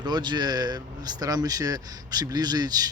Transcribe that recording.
Przyrodzie. Staramy się przybliżyć.